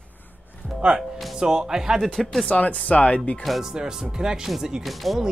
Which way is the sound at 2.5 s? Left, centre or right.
Left.